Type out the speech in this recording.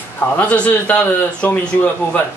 好，那这是它的说明书的部分。